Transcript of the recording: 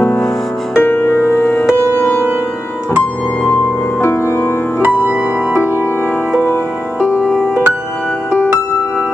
(no speech)